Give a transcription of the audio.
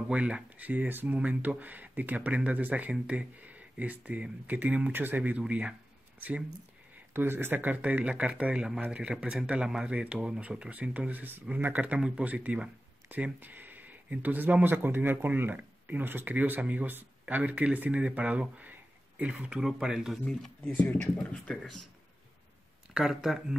Abuela, ¿sí? Es un momento de que aprendas de esa gente que tiene mucha sabiduría, ¿sí? Entonces esta carta es la carta de la madre, representa a la madre de todos nosotros, ¿sí? Entonces es una carta muy positiva, ¿sí? Entonces vamos a continuar con nuestros queridos amigos, a ver qué les tiene deparado el futuro para el 2018 para ustedes. Carta